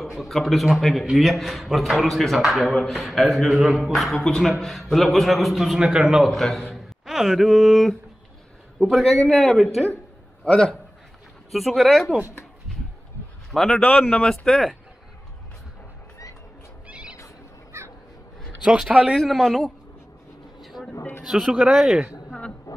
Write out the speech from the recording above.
कपड़े सुखाने गई हुई है और थोर उसके साथ गया हुआ है एज यूजुअल। उसको कुछ ना मतलब कुछ ना कुछ तो उसने करना होता है। अरे ऊपर क्या करने आया बेटे, आजा सुसु करा है तू। मानो डॉन नमस्ते। सॉक्स ठा ली इसने मानो, सुसु कराए। हाँ।